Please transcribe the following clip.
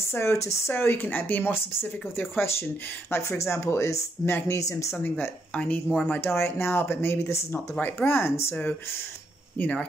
So to sow, you can be more specific with your question. Like, for example, is magnesium something that I need more in my diet now, but maybe this is not the right brand. So, you know, I